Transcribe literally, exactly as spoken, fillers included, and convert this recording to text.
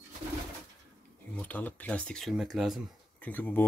Yumurta alıp plastik sürmek lazım. Çünkü bu